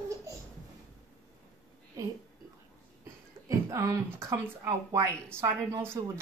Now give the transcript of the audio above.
It comes out white. So I didn't know if it would